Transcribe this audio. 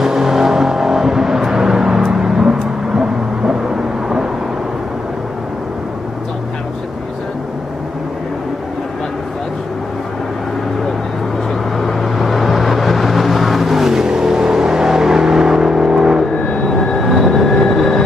It's all paddle shifter, you said? And a button clutch? Or they just push it.